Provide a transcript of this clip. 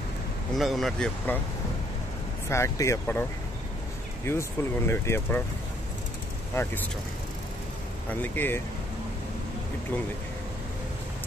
ఉన్నది ఉన్నట్టు చెప్పడం, ఫ్యాక్ట్ చెప్పడం, యూస్ఫుల్గా ఉండేటి చెప్పడం నాకు ఇష్టం. అందుకే ఇట్లుంది.